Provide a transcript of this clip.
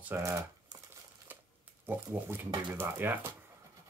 what we can do with that yet.